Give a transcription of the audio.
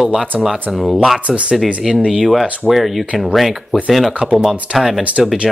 Lots and lots and lots of cities in the US where you can rank within a couple months' time and still be